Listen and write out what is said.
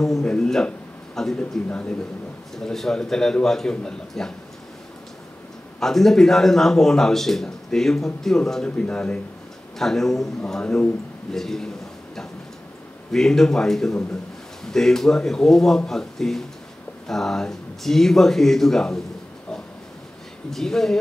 എല്ലാം അതിന്റെ പിന്നാലെ വരുന്നു. ഒരു വാക്യമുണ്ടല്ലോ. അതിന്റെ പിന്നാലെ നാം പോകേണ്ട ആവശ്യമില്ല. ദൈവഭക്തിയുള്ളവന്റെ പിന്നാലെ ധനവും മാനവും ലഭിക്കുന്നതാണ്. വീണ്ടും വായിക്കുന്നുണ്ട്, യഹോവ ഭക്തി ജീവഹേതുകാകുന്നു.